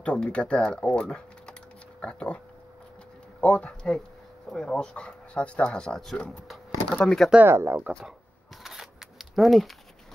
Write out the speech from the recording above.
Kato, mikä täällä on. Kato. Oota, hei. Se oli roska. Saat sitähän sä et syö, mutta. Kato, mikä täällä on, kato. Noniin.